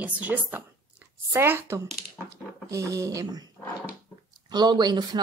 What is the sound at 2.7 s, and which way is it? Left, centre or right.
Speech, right.